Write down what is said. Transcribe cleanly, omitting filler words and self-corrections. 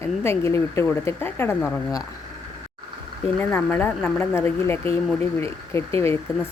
എന്തെങ്കിലും ഇട്ട് കൊടുത്തിട്ട് കിടന്നുറങ്ങുക. പിന്നെ നമ്മൾ നമ്മുടെ നെറുകിലൊക്കെ ഈ മുടി കെട്ടി വെക്കുന്ന.